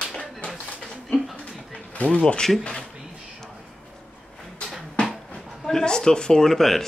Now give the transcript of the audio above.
What are we watching? It's still four in a bed.